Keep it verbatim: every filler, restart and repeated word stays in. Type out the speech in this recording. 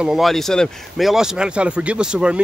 May Allah subhanahu wa ta'ala forgive us of our